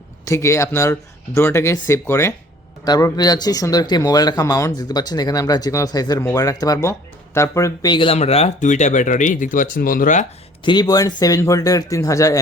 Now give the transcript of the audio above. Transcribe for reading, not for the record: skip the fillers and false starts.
থেকে আপনার ড্রোনটাকে সেভ করে। তারপর পেয়ে যাচ্ছি সুন্দর একটি মোবাইল রাখা মাউন্ট, দেখতে পাচ্ছেন এখানে আমরা যে কোনো সাইজের মোবাইল রাখতে পারবো। তারপরে পেয়ে গেলাম আমরা দুইটা ব্যাটারি, দেখতে পাচ্ছেন বন্ধুরা 3.7 ভোল্টের 3000।